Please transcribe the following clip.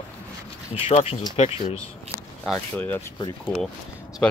Instructions with pictures, actually, that's pretty cool.